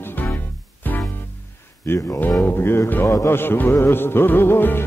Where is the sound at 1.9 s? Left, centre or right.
Left.